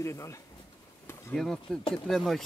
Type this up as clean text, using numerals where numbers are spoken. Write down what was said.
4-0. 94-0.